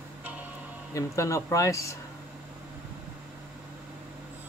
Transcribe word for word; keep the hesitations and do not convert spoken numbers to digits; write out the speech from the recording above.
In terms of price.